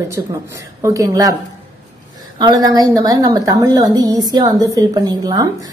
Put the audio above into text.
வச்சுக்கணும். ஓகேங்களா? அவ்வளவுதாங்க. இந்த மாதிரி நம்ம தமிழ்ல வந்து ஈஸியா வந்து ஃபில் பண்ணிக்கலாம்.